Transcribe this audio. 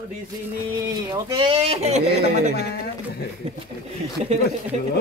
Di sini. Oke. Oke, teman-teman.